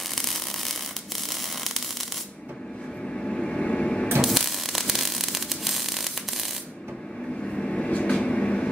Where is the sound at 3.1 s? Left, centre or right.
Centre.